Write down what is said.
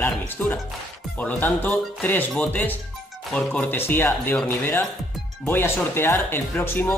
Mixtura. Por lo tanto, 3 botes por cortesía de Hornivera voy a sortear el próximo